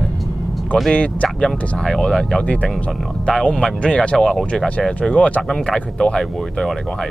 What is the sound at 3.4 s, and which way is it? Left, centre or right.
Speech, centre.